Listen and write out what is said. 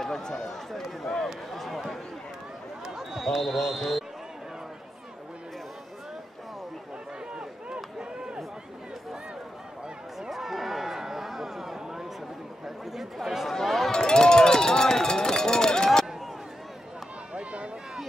Foul the ball carrier.